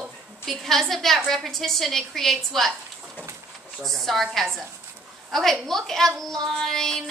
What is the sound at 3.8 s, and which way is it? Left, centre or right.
A woman's voice, centre.